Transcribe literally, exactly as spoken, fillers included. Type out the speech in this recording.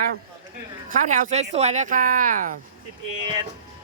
เข้าแถวสวยๆเลยค่ะ สิบเอ็ด